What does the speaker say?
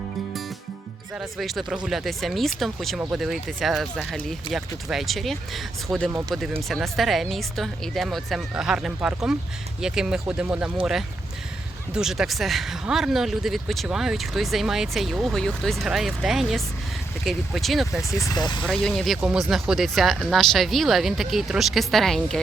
Зараз вийшли прогулятися містом, хочемо подивитися взагалі, як тут ввечері. Сходимо, подивимося на старе місто, йдемо цим гарним парком, яким ми ходимо на море. Дуже так все гарно, люди відпочивають, хтось займається йогою, хтось грає в теніс. Такий відпочинок на всі 100. В районі, в якому знаходиться наша віла, він такий трошки старенький.